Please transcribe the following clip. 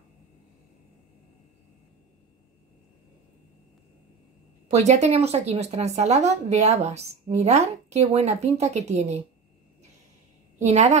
Pues ya tenemos aquí nuestra ensalada de habas. Mirad qué buena pinta que tiene. Y nada,